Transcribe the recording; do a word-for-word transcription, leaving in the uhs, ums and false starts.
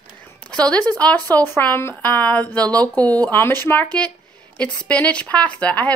So this is also from uh, the local Amish market. It's spinach pasta. I have